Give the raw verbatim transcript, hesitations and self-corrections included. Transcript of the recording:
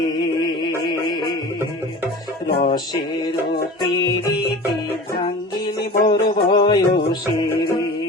রসের পিরিতি ভাঙ্গিল মোর বয়সে রে।